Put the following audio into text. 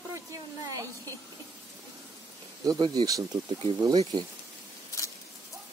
Проти неї. Зато Діксон тут такий великий.